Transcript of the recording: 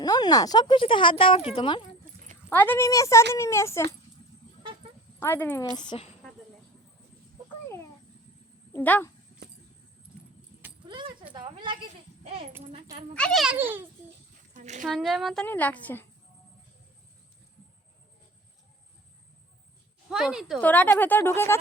নুন না, সব কিছুতে হাত দেওয়া কি তোমার? হয়তো মিমি এসছে, হয়তো মিমি এসছে, হয়তো মিমি এসছে। দাও। সঞ্জয়ের মতনই লাগছে। হয়নি তো। তোরাটা ভেতর ঢুকে গেছে।